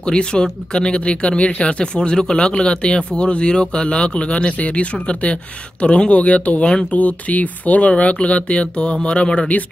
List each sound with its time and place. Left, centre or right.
0.0 s speech: centre